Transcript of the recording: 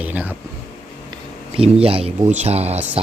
นะครับ พิมพ์ใหญ่บูชา